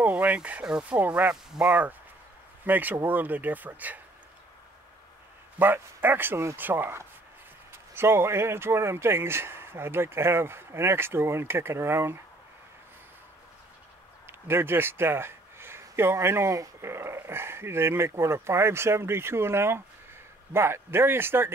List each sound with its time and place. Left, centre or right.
0.0 s speech: centre
2.6 s speech: right
5.6 s a man's voice: right
14.2 s a man's voice: right